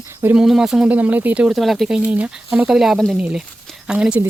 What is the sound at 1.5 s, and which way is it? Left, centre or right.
Speech, centre.